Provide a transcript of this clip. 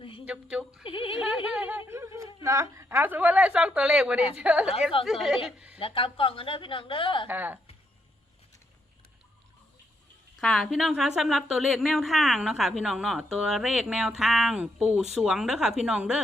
จุ๊บจุ๊บเนาะ เอาสุภาพเลยส่องตัวเลขวันนี้เชิญ เอาส่องตัวเลข เดี๋ยวกลับกล้องกันเด้อพี่น้องเด้อ ค่ะ ค่ะ พี่น้องคะ สำหรับตัวเลขแนวทางเนาะค่ะ พี่น้องเนาะ ตัวเลขแนวทางปู่สวงเด้อค่ะ พี่น้องเด้อ